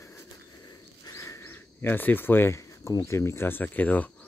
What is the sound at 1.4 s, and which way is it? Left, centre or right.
Insect, left.